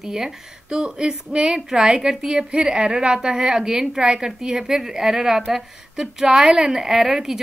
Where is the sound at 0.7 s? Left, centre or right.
Right.